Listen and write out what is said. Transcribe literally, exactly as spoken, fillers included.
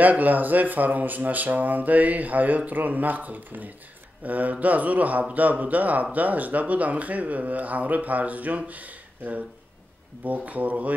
Як лаҳзаи фаромӯшнашавандаи ҳаётро нақл кунед. Ду ҳазору ҳабдаҳ буда, ҳабдаҳ ҳаждаҳ буд, амихе ҳамроҳи Парвизҷон бо корҳои.